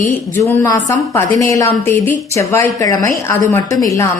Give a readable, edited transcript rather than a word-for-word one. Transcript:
June மாசம் 17ஆம் தேதி செவ்வாய்க்கிழமை. அது மட்டும் இல்லாம.